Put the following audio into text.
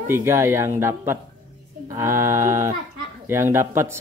Tiga yang dapat.